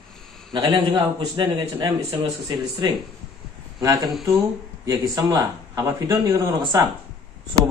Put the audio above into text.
Na ka liang jong nga u President jong ka HNM Eastern West Khasi Hills District, nga kyntu ïa ki samla, haba phi don ïa kano kano ka sap,